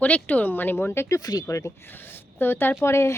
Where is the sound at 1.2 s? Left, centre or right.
Left.